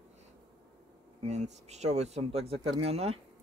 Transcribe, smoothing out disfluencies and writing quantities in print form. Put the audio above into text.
Więc pszczoły są tak zakarmione.